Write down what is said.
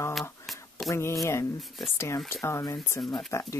all blingy and the stamped elements and let that do